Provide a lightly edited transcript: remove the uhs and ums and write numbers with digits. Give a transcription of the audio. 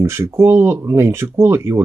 інше коло, і от.